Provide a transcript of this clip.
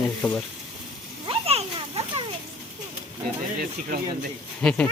ખબર.